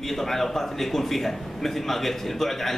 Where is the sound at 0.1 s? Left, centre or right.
Centre.